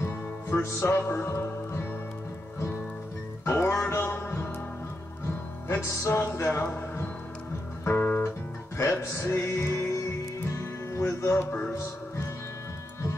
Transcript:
For supper, boredom at sundown, Pepsi with uppers.